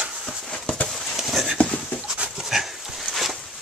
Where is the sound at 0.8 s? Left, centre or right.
Centre.